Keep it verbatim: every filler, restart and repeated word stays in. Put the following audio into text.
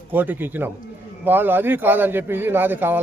కోర్టుకి ఇచ్చినాము. వాళ్ళు అది కాదని చెప్పి ఇది నాది కావాలి.